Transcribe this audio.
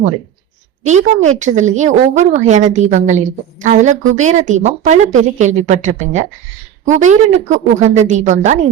முறை. தீபம் ஏற்றுதலேயே ஒவ்வொரு வகையான தீபங்கள் இருக்கு. அதுல குபேர தீபம் பல பேர் கேள்விப்பட்டிருப்பீங்க. குபேரனுக்கு உகந்த தீபம் தான்.